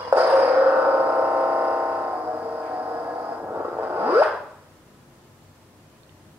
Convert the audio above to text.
(no speech)